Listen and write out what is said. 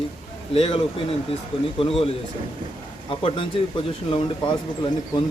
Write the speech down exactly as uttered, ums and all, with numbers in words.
Legal opinion తీసుకొని కొనుగోలు చేశాము. అప్పటి నుంచి పొజిషన్లో ఉండి పాస్బుక్లు అన్నీ పొంది.